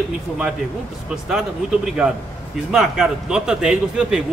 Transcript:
Informar perguntas solicitada, muito obrigado. Ismar, cara, nota 10, gostei da pergunta.